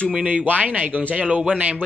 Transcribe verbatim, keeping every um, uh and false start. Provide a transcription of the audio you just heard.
Mini quái này Cường sẽ giao lưu với anh em với.